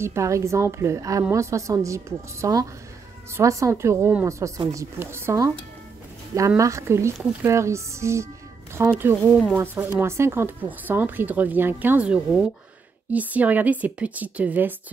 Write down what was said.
Par exemple, à moins 70%, 60 € moins 70%. La marque Lee Cooper ici, 30 € moins 50%, prix de revient 15 €. Ici, regardez ces petites vestes.